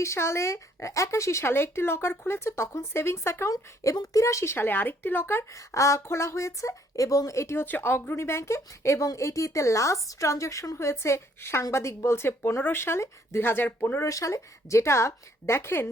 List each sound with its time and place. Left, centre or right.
0.0 s speech: left
3.5 s a woman's voice: left
4.5 s speech: left
5.5 s a woman's voice: left
7.5 s a woman's voice: left
14.1 s speech: left